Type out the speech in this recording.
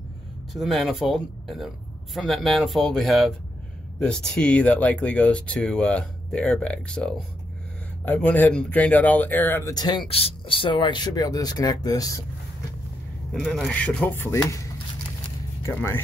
to the manifold, and then from that manifold we have this T that likely goes to the airbag. So I went ahead and drained out all the air out of the tanks, so I should be able to disconnect this. And then I should hopefully got my